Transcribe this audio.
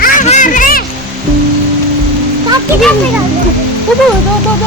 আহারে।